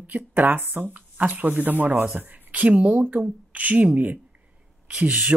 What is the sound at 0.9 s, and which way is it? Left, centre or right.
A woman's voice, right.